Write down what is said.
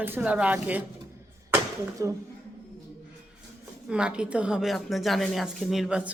আরো আগে, কিন্তু মাটি তো হবে, আপনি জানেনই আজকে নির্বাচন।